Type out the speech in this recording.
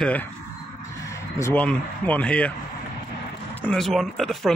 There's one here, and there's one at the front.